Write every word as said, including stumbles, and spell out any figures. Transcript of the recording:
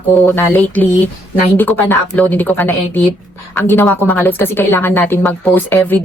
Ko na lately na hindi ko pa na-upload, hindi ko pa na-edit. Ang ginawa ko, mga lods, kasi kailangan natin mag-post every